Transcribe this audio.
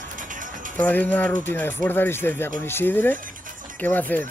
Estamos haciendo una rutina de fuerza resistencia con Isidre, que va a hacer?